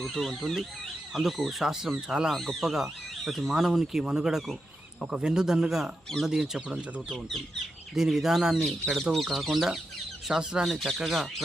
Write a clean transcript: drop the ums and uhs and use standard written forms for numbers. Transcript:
జరుగుతూ ఉంటుంది. అందుకు శాస్త్రం చాలా గొప్పగా ప్రతి మానవునికి మనుగడకు ఒక వెన్నుదన్నుగా ఉన్నది అని చెప్పడం జరుగుతూ ఉంటుంది. దీని విధానాన్ని పెడతవు కాకుండా శాస్త్రాన్ని చక్కగా.